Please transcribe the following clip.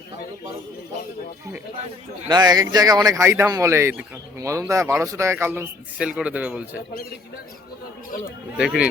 না, এক এক জায়গায় অনেক হাই দাম বলে। মদন দা 1200 টাকা কালদম সেল করে দেবে বলছে। দেখে নিন।